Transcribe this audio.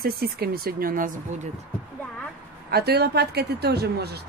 Сосисками сегодня у нас будет. Да. А той лопаткой ты тоже можешь.